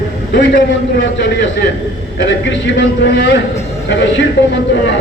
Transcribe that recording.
দুইটা মন্ত্রণালয় চালিয়েছেন, একটা কৃষি মন্ত্রণালয়, একটা শিল্প মন্ত্রণালয়।